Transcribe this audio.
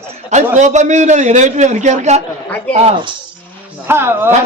అది కోపం మీద ఉన్నది, ఎడబెట్టి వెనకెరక.